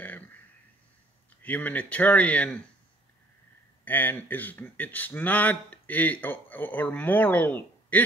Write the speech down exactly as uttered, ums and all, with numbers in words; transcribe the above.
humanitarian, and is it's not a or, or moral.